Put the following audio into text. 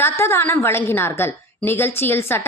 இரத்த தானம் வழங்கினார்கள். நிகழ்ச்சியில் சட்ட